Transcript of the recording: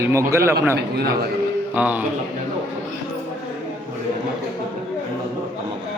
ಮೊಗ್ಗಲ್ ಅಪ್ಪಣೆ. ಹಾಂ.